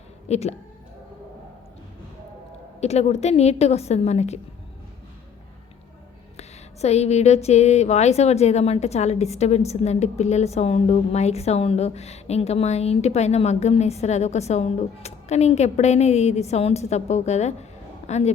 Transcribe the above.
ఇట్లా ఇట్లా కుడితే నీట్గా వస్తుంది మనకి. సో ఈ video voice over చేద్దామంటే చాలా డిస్టర్బెన్స్ ఉందండి. పిల్లల sound, mic sound, ఇంకా మా ఇంటి పైన మగ్గం నేస్తారు అదొక సౌండు. కానీ ఇంకెప్పుడైనా ఇది సౌండ్స్ తప్పవు కదా అని చెప్పి.